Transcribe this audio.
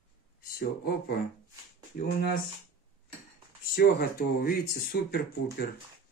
Все, опа. И у нас все готово. Видите, супер-пупер.